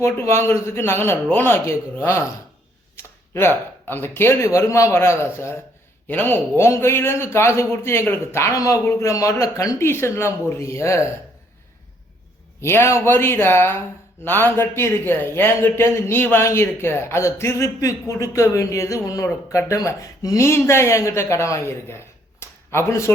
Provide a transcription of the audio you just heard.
போட்டு வாங்குறதுக்கு நாங்கள் நான் லோனாக கேட்குறோம்? இல்லை, அந்த கேள்வி வருமா வராதா சார்? என்னமோ உன் கையிலேருந்து காசு கொடுத்து எங்களுக்கு தானமாக கொடுக்குற மாதிரிலாம் கண்டிஷன்லாம் போடுறிய. ஏன் வரிடா, நான் கட்டியிருக்கேன், என்கிட்டேருந்து நீ வாங்கியிருக்க, அதை திருப்பி கொடுக்க வேண்டியது உன்னோட கடமை. நீ தான் என்கிட்ட கடன் வாங்கியிருக்க அப்படின்னு.